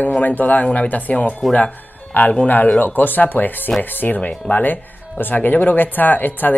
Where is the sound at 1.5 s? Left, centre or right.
Left.